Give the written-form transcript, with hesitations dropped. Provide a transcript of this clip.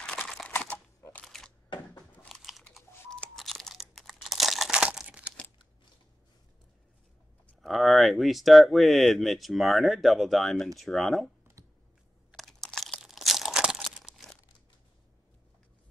All right, we start with Mitch Marner, Double Diamond Toronto.